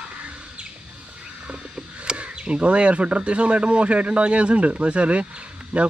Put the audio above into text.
എനിക്ക് തോന്നുന്നു air filter അത്യാവശ്യം നന്നായിട്ട് മോശമായിട്ടുണ്ടാവാൻ ചാൻസ് ഉണ്ട്. എന്ന് വെച്ചാൽ ഞാൻ